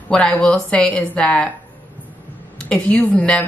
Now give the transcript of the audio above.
What I will say is that if you've